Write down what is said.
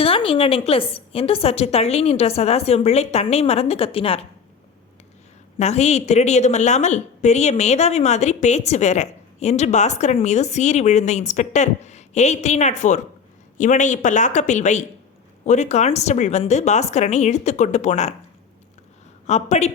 இதுதான் எங்கள் நெக்லஸ் என்று சற்று தள்ளி நின்ற சதாசிவம் பிள்ளை தன்னை மறந்து கத்தினார். நகையை திருடியதுமல்லாமல் பெரிய மேதாவி மாதிரி பேச்சு வேற என்று பாஸ்கரன் மீது சீறி விழுந்த இன்ஸ்பெக்டர், ஏய் 304, இவனை இப்ப லாக்கப்பில் வை. ஒரு கான்ஸ்டபிள் வந்து பாஸ்கரனை இழுத்து கொண்டு போனார். அப்படி.